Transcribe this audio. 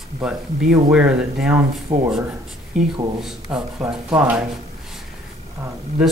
But be aware that down 4 equals up by 5. This